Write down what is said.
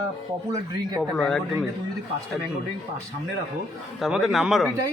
Popular drink একটা mango drink, তুমি যদি 5টা ম্যাঙ্গো ড্রিঙ্ক সামনে রাখো, তার মধ্যে নাম্বার ওয়ান।